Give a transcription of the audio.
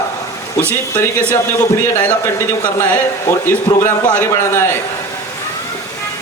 उसी तरीके से अपने को फिर ये डायलॉग कंटिन्यू करना है और इस प्रोग्राम को आगे बढ़ाना है।